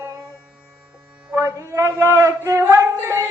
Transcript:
கொடியை ஏற்றி வண்டி.